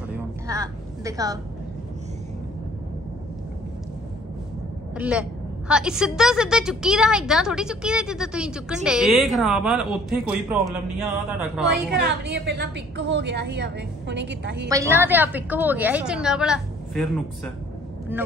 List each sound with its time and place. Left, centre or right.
0.5 s vehicle: centre
4.9 s a woman's voice: centre
11.9 s a woman's voice: right
14.7 s a woman's voice: centre